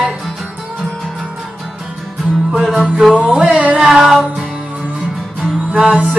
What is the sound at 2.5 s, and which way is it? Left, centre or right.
Music, centre.